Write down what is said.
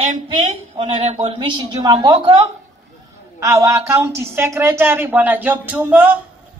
MP Honorable Mishi Juma Mboko, our County Secretary Bwana Job Tumbo,